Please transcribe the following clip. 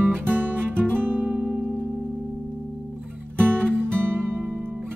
(no speech)